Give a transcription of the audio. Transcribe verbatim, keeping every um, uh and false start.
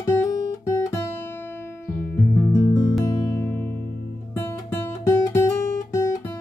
(no speech)